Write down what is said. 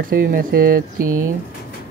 से भी मैं इसे 3।